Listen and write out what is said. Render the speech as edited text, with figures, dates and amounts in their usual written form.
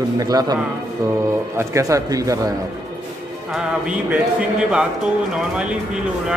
निकला था। तो आज कैसा फील कर रहे हैं आप? अभी वैक्सीन के बाद तो नॉर्मली फील हो रहा।